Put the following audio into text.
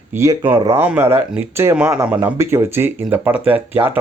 இயக்குனர் ராம் மேலே நிச்சயமாக நம்ம நம்பிக்கை வச்சு இந்த படத்தை தியேட்டர்.